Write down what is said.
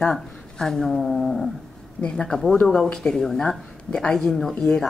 がね、なんか暴動が起きてるような、で愛人の家が。